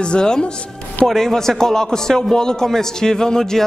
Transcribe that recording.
Porém, você coloca o seu bolo comestível no dia.